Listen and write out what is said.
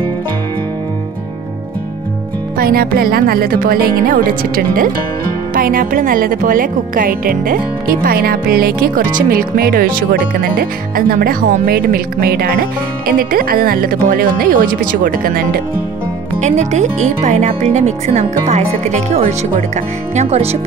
പൈനാപ്പിളെല്ലാം നല്ലതുപോലെ ഇങ്ങനെ ഉടച്ചിട്ടുണ്ട്. പൈനാപ്പിൾ നല്ലതുപോലെ കുക്കായിട്ടുണ്ട്. ഈ പൈനാപ്പിളിലേക്ക് കുറച്ച് മിൽക്ക് മെയ്ഡ് ഒഴിച്ചു കൊടുക്കുന്നുണ്ട്. അത് നമ്മുടെ home made milk മെയ്ഡാണ്. എന്നിട്ട് അത് നല്ലതുപോലെ ഒന്ന് യോജിപ്പിച്ച് കൊടുക്കുന്നുണ്ട്. എന്നിട്ട് ഈ പൈനാപ്പിളിന്റെ മിക്സ് നമുക്ക് പായസത്തിലേക്ക് ഒഴിച്ചു കൊടുക്കാം. ഞാൻ കുറച്ച്